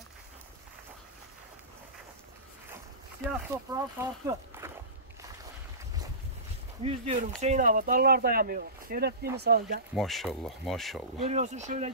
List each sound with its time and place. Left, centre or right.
3.3 s speech: centre
6.8 s speech: right
9.9 s speech: centre
11.2 s speech: right